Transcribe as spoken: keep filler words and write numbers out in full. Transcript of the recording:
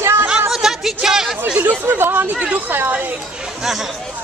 Ամոթ ա չէ։ Գլուխը Վահանի գլուխը արեք։ Ահա։